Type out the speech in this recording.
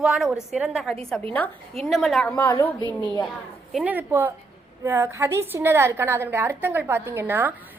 ஒரு சிறந்த ஹதீஸ் அப்படின்னா இன்னமல் அமாலு பின்னியா. என்னது இப்போ ஹதீஸ் சின்னதா இருக்கு, ஆனால் அதனுடைய அர்த்தங்கள் பார்த்தீங்கன்னா,